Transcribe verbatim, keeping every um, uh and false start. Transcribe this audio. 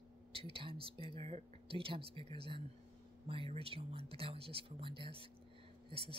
Two times bigger, three times bigger than my original one, but that was just for one desk. This is